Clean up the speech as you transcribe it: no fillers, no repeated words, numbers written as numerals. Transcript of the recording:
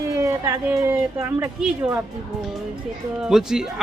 তাদের তো আমরা কি জবাব দিব সে তো। বলছি।